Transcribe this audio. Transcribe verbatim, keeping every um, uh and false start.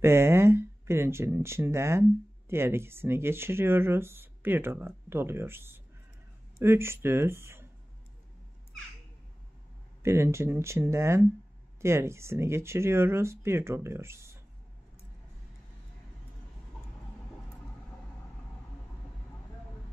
Ve birincinin içinden diğer ikisini geçiriyoruz. Bir dola, doluyoruz. üç düz, birincinin içinden diğer ikisini geçiriyoruz. Bir doluyoruz.